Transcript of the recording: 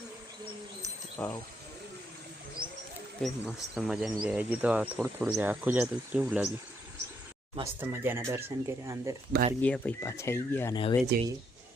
વાવ, કે મસ્ત મજાની જાય. હજી તો આ થોડું થોડું જાય, આખું જતું કેવું લાગે. મસ્ત મજાના દર્શન કર્યા, અંદર બહાર ગયા, પછી પાછા આવી ગયા અને હવે જઈએ.